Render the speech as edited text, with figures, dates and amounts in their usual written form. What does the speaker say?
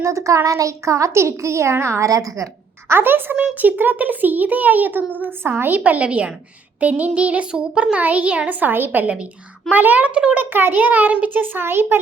കാണാനായി കാത്തിരിക്കുകയാണ് ആരാധകർ. അതേസമയം ചിത്രത്തിൽ സീതയായി എത്തുന്നത് സായി പല്ലവിയാണ്. തെന്നിന്ത്യയിലെ സൂപ്പർ നായികയാണ് സായി പല്ലവി. മലയാളത്തിലൂടെ കരിയർ ആരംഭിച്ച സായി.